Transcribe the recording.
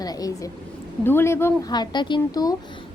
এই যে দুল এবং হারটা কিন্তু।